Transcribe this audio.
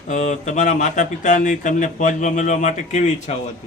તમારા માતા પિતાની તમને ફૌજમાં મેળવવા માટે કેવી ઈચ્છાઓ હતી?